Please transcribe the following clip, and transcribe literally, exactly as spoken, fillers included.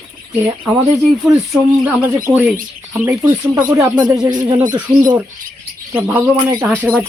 যে আমাদের যে পরিশ্রম আমরা যে করি, আমরা এই পরিশ্রমটা করি আপনাদের জন্য একটা সুন্দর, একটা ভালো মানে একটা হাঁসের বাচ্চা।